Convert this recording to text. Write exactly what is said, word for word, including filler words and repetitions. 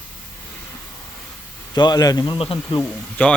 เจาะแล้วนี่มันบ่ทันทะลุเจาะ